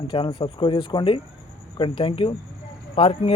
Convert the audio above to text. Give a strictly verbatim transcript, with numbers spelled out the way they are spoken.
Channel subscribe చేసుకోండి. Okay, thank you. Parking.